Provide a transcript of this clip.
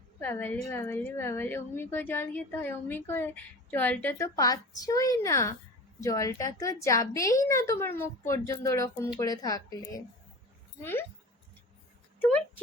বাবালে বাবালে বাবালে, অমনি করে জল খেতে হয়, অমনি করে। জলটা তো পাচ্ছই না, জলটা তো যাবেই না তোমার মুখ পর্যন্ত ওরকম করে থাকলে। হুম, তোমার।